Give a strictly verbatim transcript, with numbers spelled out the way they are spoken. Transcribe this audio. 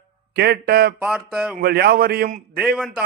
கேட்ட பார்த்த உங்கள் யாவரையும் தேவன்.